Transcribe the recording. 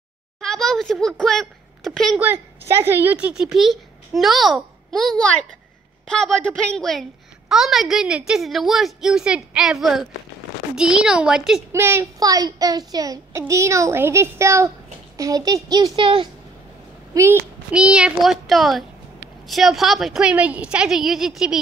Papa the Penguin set to UTTP? No! Moonwalk! Papa the Penguin. Oh my goodness, this is the worst usage ever. Do you know what this man 5 person? Do you know what this so? This user? Me and 4 stars. So Papa Queen set to UTTP.